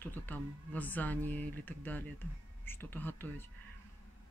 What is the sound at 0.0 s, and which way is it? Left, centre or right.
Speech, centre.